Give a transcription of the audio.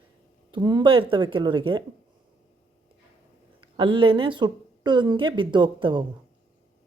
ತುಂಬ ಇರ್ತವೆ ಕೆಲವರಿಗೆ, ಅಲ್ಲೇ ಸುಟ್ಟಂಗೆ ಬಿದ್ದು ಹೋಗ್ತವೆ ಅವು.